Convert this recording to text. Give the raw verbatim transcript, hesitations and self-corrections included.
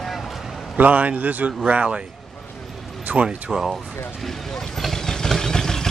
Blind Lizard Rally twenty twelve.